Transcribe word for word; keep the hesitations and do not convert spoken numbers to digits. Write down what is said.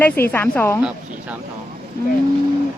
ได้สี่สามสอง ครับสี่สามสอง อืม